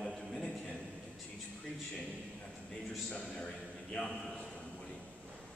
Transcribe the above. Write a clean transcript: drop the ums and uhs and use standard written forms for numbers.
A Dominican to teach preaching at the major seminary in Yonkers, Dunwoody.